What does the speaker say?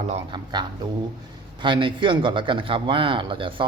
ลองทำการดูภายในเครื่องก่อนแล้วกันนะครับ ว่าเราจะซ่อม